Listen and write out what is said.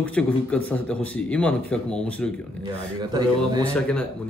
くちょく復活させてほしい。今の企画も面白いけどね。いや、ありがたいけどね。これは申し訳ない。もう。